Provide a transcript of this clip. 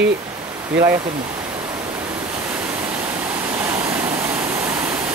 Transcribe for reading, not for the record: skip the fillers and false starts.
Wilayah sini.